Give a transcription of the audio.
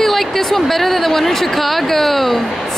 I like this one better than the one in Chicago.